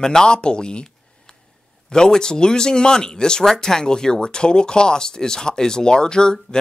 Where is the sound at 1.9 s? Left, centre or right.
Centre.